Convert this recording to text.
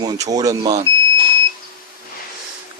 좋으련만.